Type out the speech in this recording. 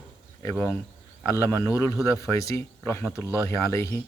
এবং আল্লামা নুরুল হুদা ফয়জি রহমতুল্লাহ আলাইহি।